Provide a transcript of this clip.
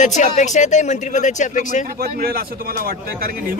पदाची अपेक्षा आहे ताई, मंत्रिपदाची अपेक्षा आहे? मंत्रिपद मिळेल असं तुम्हाला वाटतंय? कारण की नेहमी